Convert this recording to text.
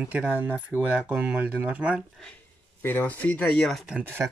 Era una figura con molde normal, pero sí traía bastantes.